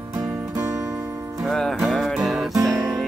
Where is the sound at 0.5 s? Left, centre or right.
Right.